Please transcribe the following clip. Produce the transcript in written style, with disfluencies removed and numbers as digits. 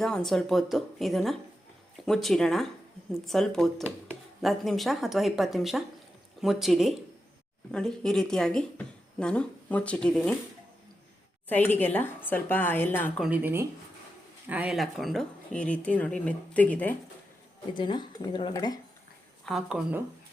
ಒಂದು ಸ್ವಲ್ಪ ಹೊತ್ತು ಇದನ್ನು ಮುಚ್ಚಿಡೋಣ. ಸ್ವಲ್ಪ ಹೊತ್ತು, 10 ನಿಮಿಷ ಅಥವಾ 20 ನಿಮಿಷ ಮುಚ್ಚಿಡಿ. ನೋಡಿ, ಈ ರೀತಿಯಾಗಿ ನಾನು ಮುಚ್ಚಿಟ್ಟಿದ್ದೀನಿ. ಸೈಡಿಗೆಲ್ಲ ಸ್ವಲ್ಪ ಆಯೆಲ್ಲ ಹಾಕ್ಕೊಂಡಿದ್ದೀನಿ. ಆಯಲ್ ಹಾಕ್ಕೊಂಡು ಈ ರೀತಿ ನೋಡಿ ಮೆತ್ತಗಿದೆ. ಇದನ್ನು ಇದರೊಳಗಡೆ ಹಾಕ್ಕೊಂಡು.